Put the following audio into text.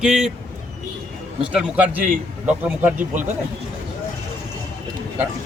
কি mister Mukherjee, doctor Mukherjee বলবেন?